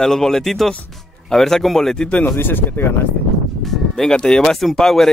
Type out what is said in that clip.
A los boletitos. A ver, saca un boletito y nos dices qué te ganaste. Venga, te llevaste un Power.